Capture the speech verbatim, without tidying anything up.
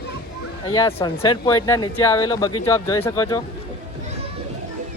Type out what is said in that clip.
અહીંયા સનસેટ પોઈન્ટના નીચે આવેલો બગીચો આપ જોઈ શકો છો.